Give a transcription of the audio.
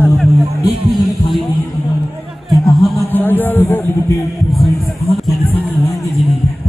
एक भी जगह खाली नहीं है। अगर क्या Ahana commerce private limited presents Ahana, क्या निशाना लगाएंगे जी नहीं।